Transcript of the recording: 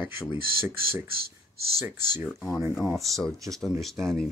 Actually 666, you're on and off. So just understanding